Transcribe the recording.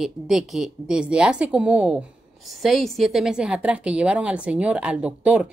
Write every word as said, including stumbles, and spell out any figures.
De que desde hace como seis, siete meses atrás que llevaron al señor al doctor.